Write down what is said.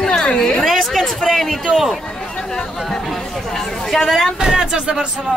Res que ens freni, tu. Quedaran parats els de Barcelona.